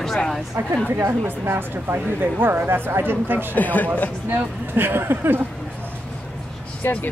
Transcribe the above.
Size. I couldn't figure out who was the master by who they were. That's I didn't think Chanel was. Nope. She's got to be.